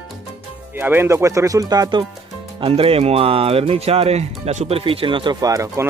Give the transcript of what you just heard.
E avendo questo risultato andremo a verniciare la superficie del nostro faro con